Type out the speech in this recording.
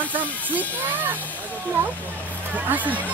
Want some sweet? No. Awesome.